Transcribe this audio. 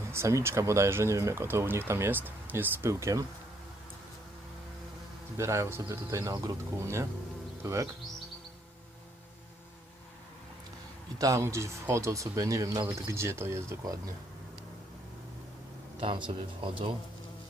Samiczka bodajże, nie wiem, jak to u nich tam jest. Jest z pyłkiem. Zbierają sobie tutaj na ogródku u mnie pyłek. I tam gdzieś wchodzą sobie, nie wiem nawet, gdzie to jest dokładnie. Tam sobie wchodzą.